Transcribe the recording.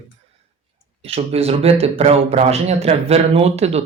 І щоб зробити преображення, треба вернути до